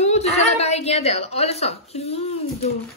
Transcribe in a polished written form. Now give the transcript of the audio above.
Tudo já na barriguinha dela. Olha só, que lindo.